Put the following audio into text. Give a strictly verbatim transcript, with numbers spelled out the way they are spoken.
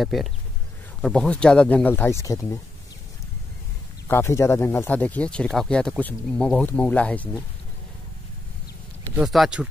पेड़ और बहुत ज़्यादा जंगल था इस खेत में, काफ़ी ज़्यादा जंगल था। देखिए छिड़काव किया तो कुछ बहुत मौला है इसमें। दोस्तों आज छुट्टी।